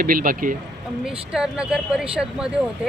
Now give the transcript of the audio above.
Bill बाकी आहे? Mister नगर परिषदमध्ये होते.